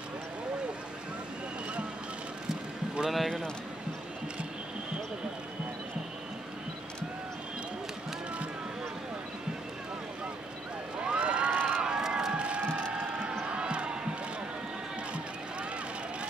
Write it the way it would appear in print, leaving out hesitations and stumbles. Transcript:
उड़न आएगा ना।